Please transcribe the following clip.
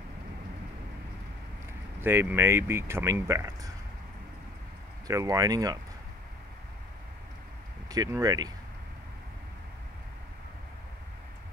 They may be coming back. They're lining up, getting ready.